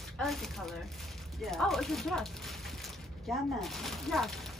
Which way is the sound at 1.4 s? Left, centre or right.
Centre.